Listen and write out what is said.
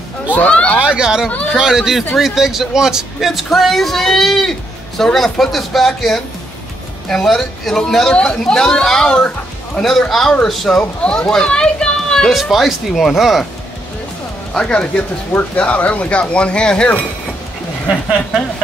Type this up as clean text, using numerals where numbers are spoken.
So I gotta try to do three things at once. It's crazy! So we're gonna put this back in and let it, it'll another hour or so. Oh Boy, my God! This feisty one, huh? I gotta get this worked out. I only got one hand here.